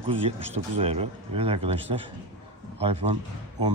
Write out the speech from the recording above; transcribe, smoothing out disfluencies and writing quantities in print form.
979 euro. Evet arkadaşlar, iPhone.